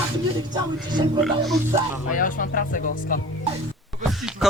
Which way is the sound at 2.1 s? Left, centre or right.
Left.